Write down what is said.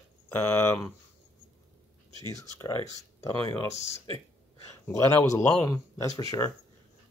Jesus Christ. I don't even know what to say. I'm glad I was alone, that's for sure.